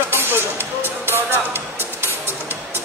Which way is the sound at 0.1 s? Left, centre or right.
Right.